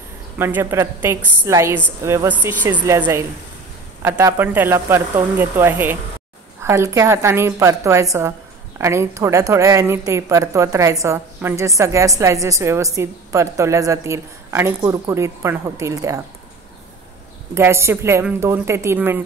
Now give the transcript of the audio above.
म्हणजे प्रत्येक स्लाइस व्यवस्थित शिजल्या जाईल. आता आपण त्याला परतवून घेतो आहे. हलक्या हाताने परतवायचं आणि थोड्या थोड्या याने ते परतवत राहायचं, म्हणजे सगळ्या स्लाइसेस व्यवस्थित परतवल्या जातील आणि कुरकुरीत पण होतील त्या. गॅसची फ्लेम 2 ते 3 मिनिटं.